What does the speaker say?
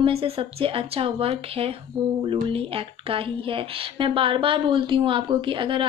में से सबसे अच्छा वर्क है वो लूली एक्ट का ही है। मैं बार बार बोलती हूँ आपको कि अगर